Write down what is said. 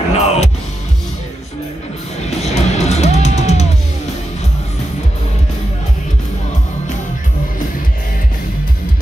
No.